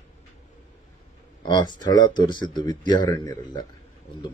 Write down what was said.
ಆ ಸ್ಥಳ ತೋರಿಸಿದ್ದು ವಿದ್ಯಾರಣ್ಯರಲ್ಲ, ಒಂದು.